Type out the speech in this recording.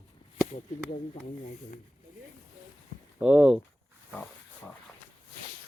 हो. हा.